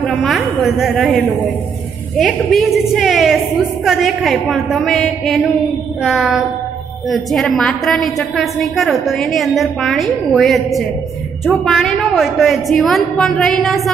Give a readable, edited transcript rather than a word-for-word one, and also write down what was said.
પ્રમાણ રહેલું હોય. એક બીજ છે એ શુષ્ક દેખાય, પણ તમે એનું જ્યારે માત્રાની ચકાસણી કરો તો એની અંદર પાણી હોય જ છે. જો પાણી ન હોય તો એ જીવંત પણ રહી ન શકે.